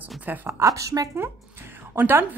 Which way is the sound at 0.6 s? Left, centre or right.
Right.